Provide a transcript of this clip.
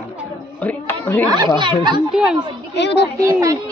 अरे अरे।